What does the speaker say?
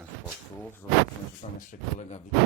Sposób. Zobaczmy, czy tam jeszcze kolega.